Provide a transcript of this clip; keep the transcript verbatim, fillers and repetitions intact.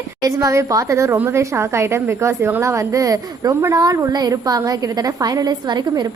நிஜமாவே பார்த்ததும் ரொம்பவே ஷாக் ஆயிட்டேன். Because இவங்களாம் வந்து ரொம்ப நாள் உள்ள இருப்பாங்க, கிட்டத்தட்ட ஃபைனலிஸ்ட் வரைக்கும் இருப்பாங்க.